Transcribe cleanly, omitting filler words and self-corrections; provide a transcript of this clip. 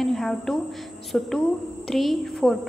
You have 2, so 2 3 4.